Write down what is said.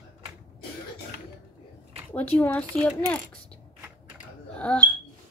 What do you want to see up next?